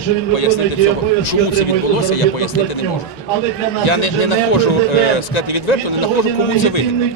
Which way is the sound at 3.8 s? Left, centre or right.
Left.